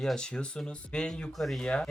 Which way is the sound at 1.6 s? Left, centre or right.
Left.